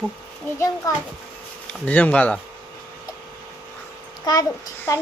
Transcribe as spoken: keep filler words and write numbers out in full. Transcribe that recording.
నిజం కాదు. నిజం కాదా? కాదు.